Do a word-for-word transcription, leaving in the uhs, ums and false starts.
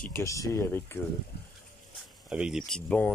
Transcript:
Caché avec, euh, avec des petites bandes.